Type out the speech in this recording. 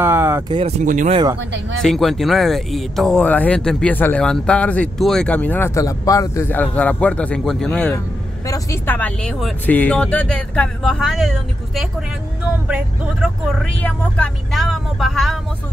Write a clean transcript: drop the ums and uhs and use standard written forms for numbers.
¿Qué era? 59. 59. 59. Y toda la gente empieza a levantarse y tuvo que caminar hasta la puerta 59. Pero sí estaba lejos. Sí. Nosotros de donde ustedes corrían, no, hombre, nosotros corríamos, caminábamos, bajábamos, subíamos.